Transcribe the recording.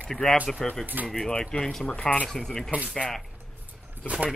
To grab the perfect movie, like doing some reconnaissance and then coming back. It's a point.